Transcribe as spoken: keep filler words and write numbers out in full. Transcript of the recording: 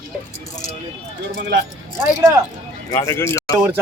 Pure बंगला. या इकडं.